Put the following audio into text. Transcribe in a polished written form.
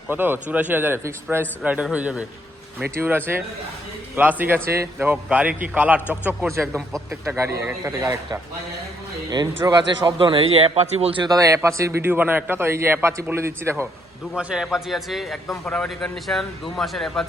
কত? 84,000-এ fixed price rider হয়ে যাবে। মেটিউর আছে, ক্লাসিক আছে। দেখো গাড়ির কি কালার চকচক করছে একদম, প্রত্যেকটা গাড়ি এক একটা থেকে আরেকটা। এনটর্ক আছে, সব ধরনের। এই যে অ্যাপাচি বলছিল দাদা, অ্যাপাচির ভিডিও বানায় একটা, তো এই যে অ্যাপাচি বলে দিচ্ছি, দেখো 2 মাসের অ্যাপাচি আছে, একদম ফাটাফাটি কন্ডিশন, 2 মাসের অ্যাপাচি।